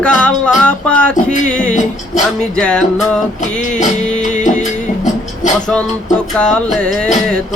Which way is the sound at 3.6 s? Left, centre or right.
Left.